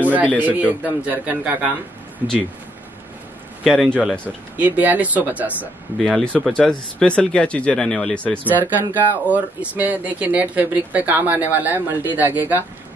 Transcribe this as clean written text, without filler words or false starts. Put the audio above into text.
में भी ले सकते हो। एकदम जरकन का काम। जी, क्या रेंज वाला है सर? ये 4250 सर। 4250। स्पेशल क्या चीजें रहने वाली है सर इसमें? जरकन का, और इसमें देखिए नेट फैब्रिक पे काम आने वाला है, मल्टी धागे का।